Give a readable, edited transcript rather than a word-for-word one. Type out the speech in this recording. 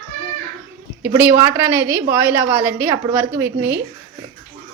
ఇప్పుడు ఈ వాటర్ అనేది బాయిల్ అవ్వాలండి. అప్పటి వరకు వీటిని.